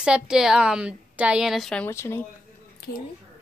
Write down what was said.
Except Diana's friend. What's her name? Kaylee?